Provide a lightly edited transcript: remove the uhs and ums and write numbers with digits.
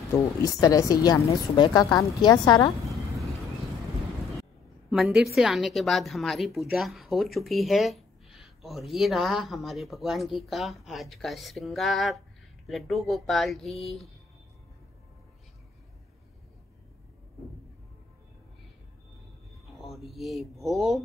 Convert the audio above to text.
तो इस तरह से ये हमने सुबह का काम किया सारा। मंदिर से आने के बाद हमारी पूजा हो चुकी है और ये रहा हमारे भगवान जी का आज का श्रृंगार, लड्डू गोपाल जी। और ये भोग।